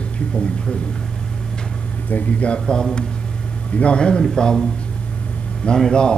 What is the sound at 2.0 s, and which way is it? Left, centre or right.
Speech, left.